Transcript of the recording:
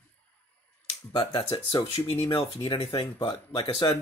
But that's it. So shoot me an email if you need anything. But like I said,